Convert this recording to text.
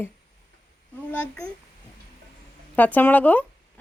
മുളക്. പച്ചമുളകും.